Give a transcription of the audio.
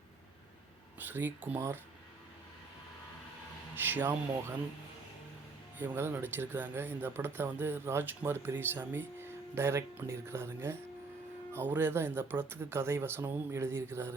ஸ்ரீகுமார், ஷியாம் மோகன் இவங்கெல்லாம் நடிச்சிருக்கிறாங்க. இந்த படத்தை வந்து ராஜ்குமார் பெரியசாமி டைரக்ட் பண்ணியிருக்கிறாருங்க. அவரே தான் இந்த படத்துக்கு கதை வசனமும் எழுதியிருக்கிறாரு.